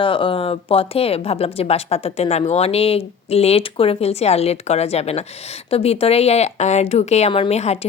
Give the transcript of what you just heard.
পথে ভাবলাম যে বাঁশপাতাতে নামি, অনেক লেট করে ফেলছি, আর লেট করা যাবে না। তো ভিতরেই ঢুকেই আমার মেয়ে হাঁটি।